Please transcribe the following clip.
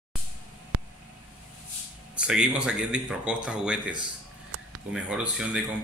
Seguimos aquí en Disprocosta Juguetes, tu mejor opción de compra.